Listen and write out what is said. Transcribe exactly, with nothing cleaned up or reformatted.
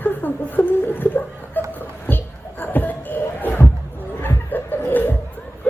ถ้าหากว่าเขาไม่มีธุระ